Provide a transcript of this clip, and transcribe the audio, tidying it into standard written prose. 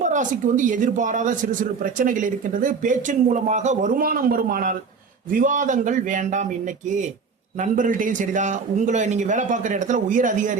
ராசிக்கு வந்து எதிர்பாராத சிறு சிறு பிரச்சனைகள் இருக்கின்றது. பேச்சின் மூலமாக வருமானம் வருமானால் விவாதங்கள் வேண்டாம். இன்னைக்கு நண்பர்கள்ட்டையும் சரிதான், உங்களை நீங்க வேலை பார்க்குற இடத்துல உயர் அதிகாரி.